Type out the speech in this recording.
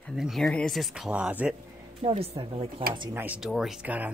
And then here is his closet. Notice the really classy, nice door he's got on.